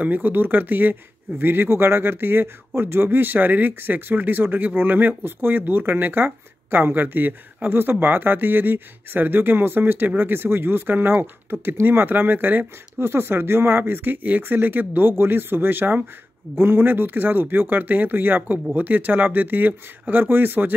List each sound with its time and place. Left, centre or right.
0.0 s speech: right